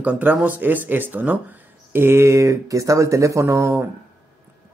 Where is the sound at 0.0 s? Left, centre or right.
Right.